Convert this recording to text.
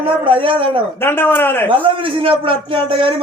అన్నప్పుడు అయ్యా దండం. దండం అనాలి. మళ్ళా పిలిచినప్పుడు అట్నే అంట గాని.